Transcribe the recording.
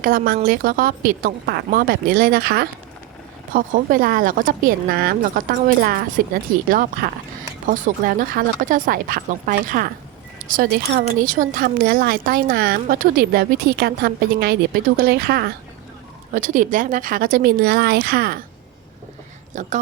กระมังเล็กแล้วก็ปิดตรงปากหม้อแบบนี้เลยนะคะ พอครบเวลาเราก็จะเปลี่ยนน้ำแล้วก็ตั้งเวลา 10 นาทีอีกรอบค่ะ พอสุกแล้วนะคะ เราก็จะใส่ผักลงไปค่ะ สวัสดีค่ะ วันนี้ชวนทำเนื้อลายใต้น้ำวัตถุดิบและวิธีการทำเป็นยังไงเดี๋ยวไปดูกันเลยค่ะ วัตถุดิบแรกนะคะ ก็จะมีเนื้อลายค่ะ แล้วก็